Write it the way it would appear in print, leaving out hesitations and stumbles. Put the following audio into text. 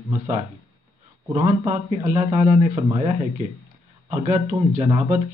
मसाइल। कुरान पाक में अल्लाह ताला ने फरमाया है कि अगर तुम जनाबत।